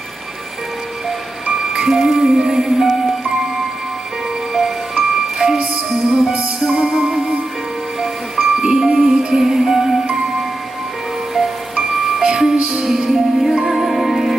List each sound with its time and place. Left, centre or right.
1.5 s music: centre
4.5 s music: centre
6.8 s music: right
8.0 s music: centre
8.7 s music: centre
11.3 s music: centre
12.2 s music: centre
12.5 s music: right
12.8 s music: centre